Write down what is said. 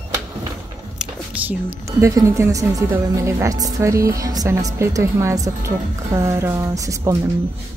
Cute. Definitivno se mi zdi, da bodo imeli več stvari, vsaj na spletu jih imajo, zato ker se spomnim.